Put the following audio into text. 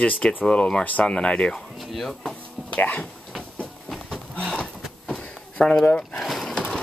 Just gets a little more sun than I do. Yep. Yeah. Front of the boat.